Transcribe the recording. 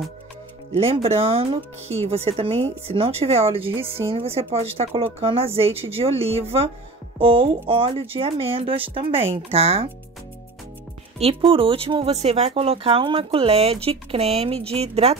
Lembrando que você também, se não tiver óleo de ricínio, você pode estar colocando azeite de oliva ou óleo de amêndoas também, tá? E por último, você vai colocar uma colher de creme de hidratante.